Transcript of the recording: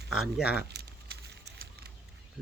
อ่านยาก